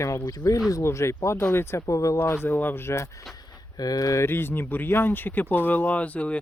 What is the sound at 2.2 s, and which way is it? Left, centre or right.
Speech, left.